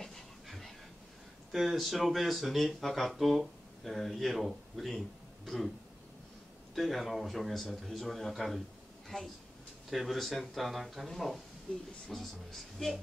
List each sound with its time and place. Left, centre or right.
0.0 s a sound: centre
1.5 s speech: centre
6.7 s a woman's voice: centre